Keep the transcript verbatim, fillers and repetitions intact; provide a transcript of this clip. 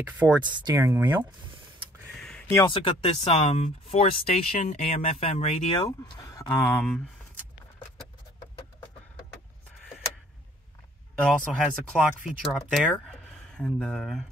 Ford steering wheel. You also got this um, four station A M F M radio. Um, it also has a clock feature up there and the